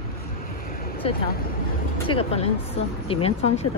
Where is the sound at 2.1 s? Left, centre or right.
Centre.